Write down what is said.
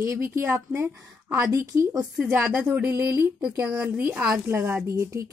ये भी की आपने आधी की, उससे ज़्यादा थोड़ी ले ली तो क्या कर दी, आर्क लगा दिए, ठीक।